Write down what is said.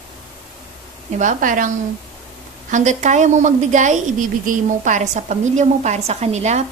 Diba? Parang hanggat kaya mo magbigay, ibibigay mo para sa pamilya mo, para sa kanila.